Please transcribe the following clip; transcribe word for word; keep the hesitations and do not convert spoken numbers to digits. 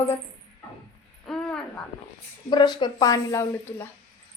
बघत. मला नाही. ब्रश कर, पाणी लावलं तुला.